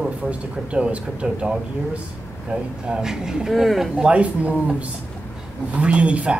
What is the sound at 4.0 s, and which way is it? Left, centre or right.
Speech, right.